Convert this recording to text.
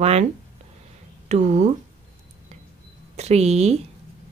1 2 3।